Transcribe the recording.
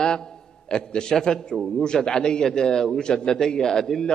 اكتشفت ويوجد لدي أدلة.